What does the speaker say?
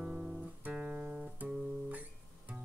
(no speech)